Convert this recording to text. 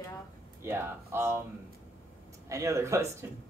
Yeah. Any other questions?